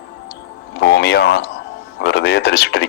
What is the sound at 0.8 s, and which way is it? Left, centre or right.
Speech, left.